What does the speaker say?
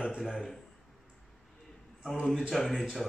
ത്തിലായാലും നമ്മൾ ഒന്നിച്ച് അഭിനയിച്ചവർ.